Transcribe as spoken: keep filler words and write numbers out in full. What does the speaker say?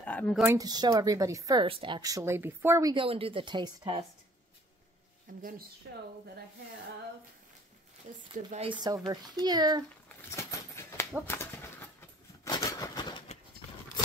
I'm going to show everybody first, actually, before we go and do the taste test, I'm going to show that I have this device over here. Oops.